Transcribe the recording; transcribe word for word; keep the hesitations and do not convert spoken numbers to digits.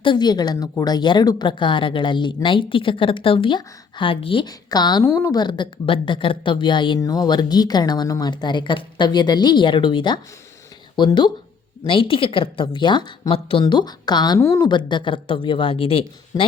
ಕರ್ತವ್ಯಗಳನ್ನು ಕೂಡ ಎರಡು ಪ್ರಕಾರಗಳಲ್ಲಿ, ನೈತಿಕ ಕರ್ತವ್ಯ ಹಾಗೆಯೇ ಕಾನೂನು ಬದ್ಧ ಬದ್ಧ ಕರ್ತವ್ಯ ಎನ್ನುವ ವರ್ಗೀಕರಣವನ್ನು ಮಾಡ್ತಾರೆ. ಕರ್ತವ್ಯದಲ್ಲಿ ಎರಡು ವಿಧ, ಒಂದು ನೈತಿಕ ಕರ್ತವ್ಯ, ಮತ್ತೊಂದು ಕಾನೂನುಬದ್ಧ ಕರ್ತವ್ಯವಾಗಿದೆ. ನೈ.